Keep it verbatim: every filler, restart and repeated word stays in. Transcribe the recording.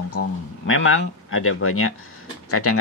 Kong. Memang ada banyak kadang.